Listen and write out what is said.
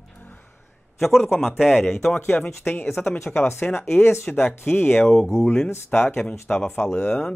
De acordo com a matéria, então aqui a gente tem exatamente aquela cena, este daqui é o Gullins, tá, que a gente estava falando.